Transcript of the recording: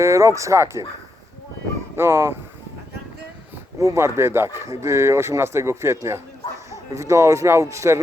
Rok z hakiem. No, umarł biedak 18 kwietnia. No, już miał 14.